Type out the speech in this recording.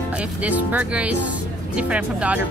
If this burger is different from the other.